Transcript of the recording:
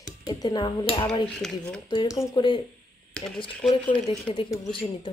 এতে না হলে আবার একটু দিব। তো এরকম করে অ্যাডজাস্ট করে করে দেখে দেখে বুঝে নিতে।